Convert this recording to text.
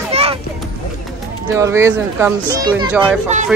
They always comes to enjoy for free.